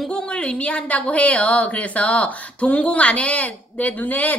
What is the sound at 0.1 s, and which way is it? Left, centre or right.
A woman's voice, left.